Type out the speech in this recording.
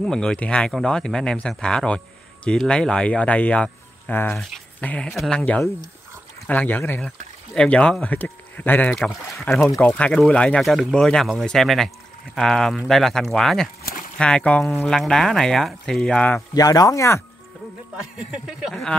Mọi người thì hai con đó thì mấy anh em sang thả rồi, chỉ lấy lại ở đây. Đây, anh lăn dở, anh lăn dở cái này, em dở. Đây đây cầm anh Huân cột hai cái đuôi lại nhau cho đừng bơi nha mọi người xem đây này. Đây là thành quả nha. Hai con lăn đá này á thì giờ đón nha.